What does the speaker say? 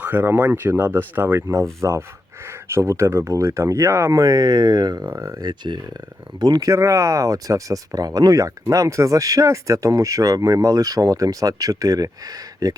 Хіромантію треба ставити на зав. Щоб у тебе були там ями, эти, бункера, оця вся справа. Ну як, нам це за щастя, тому що ми малишом отим САТ 4, як.